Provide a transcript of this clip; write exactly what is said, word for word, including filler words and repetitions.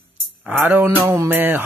I don't know, man.